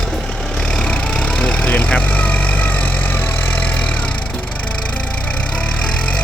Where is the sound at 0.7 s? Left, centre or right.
Centre.